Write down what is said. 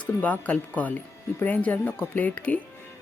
బాగా కలుపుకోవాలి. ఇప్పుడు ఏం చేయాలంటే ఒక ప్లేట్కి